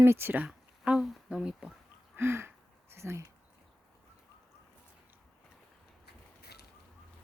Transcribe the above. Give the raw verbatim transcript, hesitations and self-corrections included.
미치라. 아우, 너무 이뻐. 세상에.